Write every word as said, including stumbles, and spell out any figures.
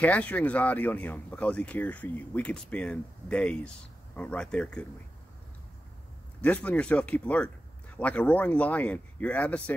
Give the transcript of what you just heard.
Cast your anxiety on him because he cares for you. We could spend days right there, couldn't we? Discipline yourself, keep alert. Like a roaring lion, your adversary.